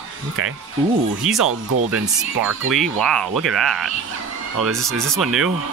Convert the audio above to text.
Okay. Ooh, he's all golden sparkly. Wow, look at that. Oh, is this one new?